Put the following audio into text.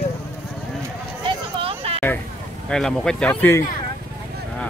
Đây là một cái chợ phiên.